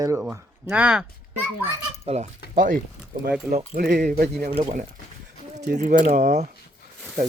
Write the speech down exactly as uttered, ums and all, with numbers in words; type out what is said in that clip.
လို့အမ နာ ဟုတ်လားဟောအေးကမဲကလောမလေးဘက်ကြီးနဲ့မလုပ်ပါနဲ့ကျေးဇူးပဲနော်။